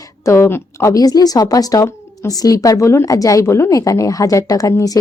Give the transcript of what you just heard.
তো obviously shoppers stop sleeper বলুন আর যাই বলুন, এখানে 1000 টাকার নিচে।